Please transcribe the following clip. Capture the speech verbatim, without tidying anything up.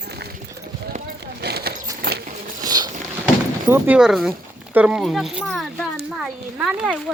टोपीवर तर. नाणी आहे.